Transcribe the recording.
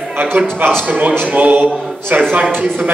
I couldn't have asked for much more, so thank you for